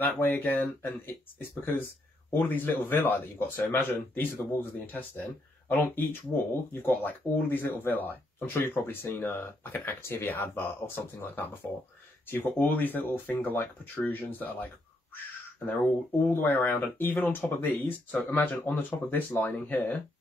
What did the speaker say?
That way again, and it's because all of these little villi that you've got, so imagine these are the walls of the intestine. Along each wall, you've got like all of these little villi. I'm sure you've probably seen like an Activia advert or something like that before. So you've got all these little finger-like protrusions that are like, and they're all the way around, and even on top of these, so imagine on the top of this lining here,